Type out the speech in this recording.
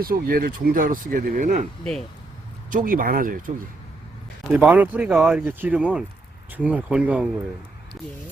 계속 얘를 종자로 쓰게 되면은 네. 쪽이 많아져요, 쪽이. 이 마늘 뿌리가 이렇게 기르면 정말 건강한 거예요. 예.